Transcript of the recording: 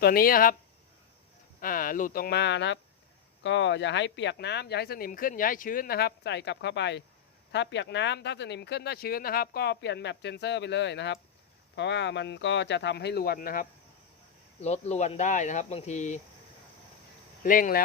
ตัวนี้นะครับ หลุดออกมานะครับ ก็อย่าให้เปียกน้ำอย่าให้สนิมขึ้นอย่าให้ชื้นนะครับ ใส่กลับเข้าไป ถ้าเปียกน้ำถ้าสนิมขึ้นถ้าชื้นนะครับ ก็เปลี่ยน MAP เซนเซอร์ไปเลยนะครับ เพราะว่ามันก็จะทำให้รวนนะครับ รถรวนได้นะครับ บางที เร่งแล้ว